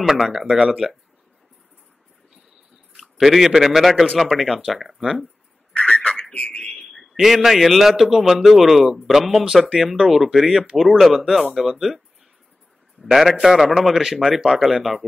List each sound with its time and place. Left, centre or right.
0.3 s speech: centre
3.0 s a man's voice: centre
5.7 s a sound: left
6.4 s speech: left
6.8 s a sound: centre
7.2 s a man's voice: centre
10.8 s speech: centre
11.1 s a man's voice: centre
13.0 s a man's voice: centre